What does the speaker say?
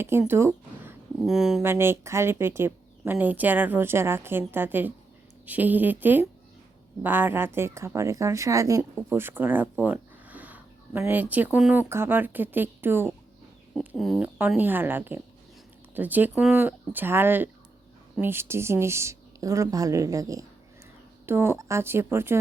কিন্তু মানে খালি পেটে, মানে যারা রোজা রাখেন তাদের সেহরিতে বা রাতের খাবারে, কারণ সারাদিন উপোস করার পর মানে যে কোনো খাবার খেতে একটু অনীহা লাগে। তো যে কোনো ঝাল মিষ্টি জিনিস এগুলো ভালোই লাগে। তো আজ এ পর্যন্ত।